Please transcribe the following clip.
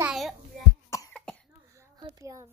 Hope you have.